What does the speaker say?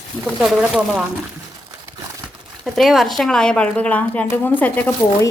നമുക്ക് തൊടുപുഴ പോകുമ്പോൾ വാങ്ങാം. എത്രയോ വർഷങ്ങളായ ബൾബുകളാണ്. 2-3 സെറ്റൊക്കെ പോയി.